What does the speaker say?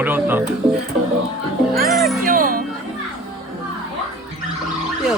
어려웠다. 아, 귀여워.